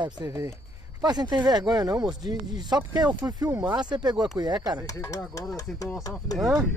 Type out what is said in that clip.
Pra você ver. Rapaz, você não tem vergonha não, moço. Só porque eu fui filmar, você pegou a colher, cara. Você chegou agora, sentou só uma fileirinha.